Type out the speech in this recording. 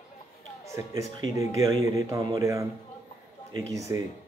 Cet esprit des guerriers des temps modernes aiguisé.